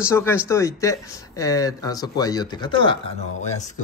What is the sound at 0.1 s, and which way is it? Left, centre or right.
A man's voice, centre.